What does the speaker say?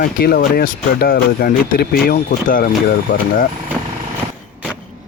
கீழே வரையும் ஸ்ப்ரெட் ஆகிறதுக்காண்டி திருப்பியும் குத்த ஆரம்பிக்கிறார் பாருங்கள்.